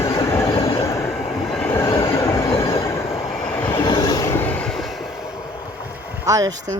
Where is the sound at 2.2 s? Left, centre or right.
Left.